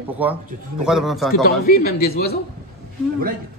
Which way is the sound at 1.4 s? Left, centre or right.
Left.